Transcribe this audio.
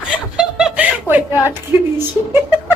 ওইটা আটকে দিয়েছি।